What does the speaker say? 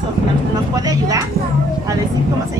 ¿Nos puede ayudar a decir cómo se